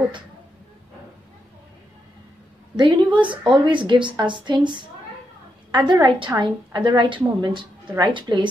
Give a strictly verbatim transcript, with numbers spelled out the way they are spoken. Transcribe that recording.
The universe always gives us things at the right time, at the right moment, the right place.